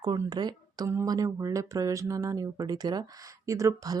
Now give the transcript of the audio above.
ಕೊಂಡ್ರೆ ತುಂಬಾ ಒಳ್ಳೆ ಪ್ರಯೋಜನನ ನೀವು ಪಡಿತೀರ. ಇದ್ರ ಫಲ.